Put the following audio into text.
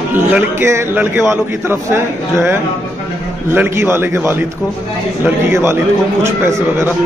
लड़के वालों की तरफ से जो है लड़की वाले के वालिद को, लड़की के वालिद को कुछ पैसे वगैरह।